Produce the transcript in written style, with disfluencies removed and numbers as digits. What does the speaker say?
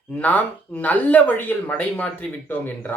நாம் நல்ல வழியில் மடைமாற்றி விட்டோம் என்றால்.